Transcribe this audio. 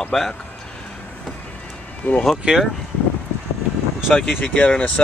Back. Little hook here. Looks like you could get an